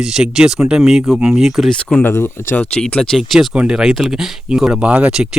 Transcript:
Check చేసుకుంటే మీకు risk ఉండదు. ఇట్లా చెక్ చేసుకోండి రైతులకి ఇంకోటి బాగా చెక్.